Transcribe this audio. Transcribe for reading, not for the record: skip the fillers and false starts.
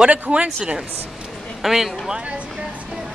What a coincidence. I mean, why?